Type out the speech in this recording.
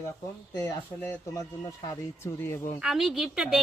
এরকম তে আসলে তোমার জন্য শাড়ি, চুড়ি এবং আমি গিফটটা।